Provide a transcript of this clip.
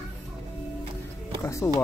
Kaso.